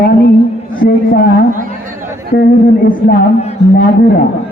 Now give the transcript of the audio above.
Roni Shekhpara, Tohidul Islam Magura.